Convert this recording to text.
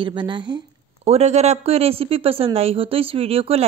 बना है। और अगर आपको ये रेसिपी पसंद आई हो तो इस वीडियो को लाइक।